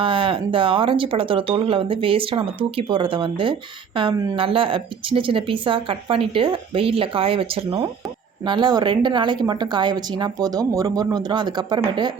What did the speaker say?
இந்த ஆரஞ்சு பழத்தோட தோல்களை வந்து வேஸ்ட்டாக நம்ம தூக்கி போடுறத வந்து நல்லா சின்ன சின்ன பீஸாக கட் பண்ணிவிட்டு வெயிலில் காய வச்சிடணும். நல்லா ஒரு 2 நாளைக்கு மட்டும் காய வச்சிங்கன்னா போதும், மொறு மொறுன்னு வந்துடும். அதுக்கப்புறமேட்டு.